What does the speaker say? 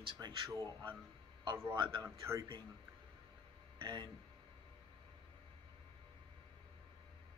To make sure I'm alright, that I'm coping, and.